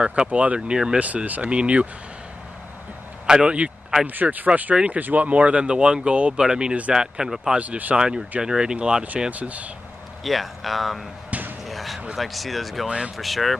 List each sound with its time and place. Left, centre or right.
0.0 s speech: right
0.6 s speech: centre
0.9 s speech: right
3.3 s speech: centre
4.1 s speech: right; by 7.5 s centre
7.5 s speech: right
8.0 s speech: centre
9.3 s speech: right
10.2 s speech: centre
11.6 s basketball bounce: centre
12.2 s speech: centre
12.8 s speech: centre
13.2 s speech: centre